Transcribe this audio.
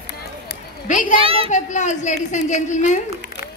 Big round of applause, ladies and gentlemen.